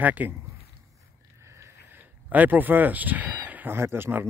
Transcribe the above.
Packing. April 1st. I hope that's not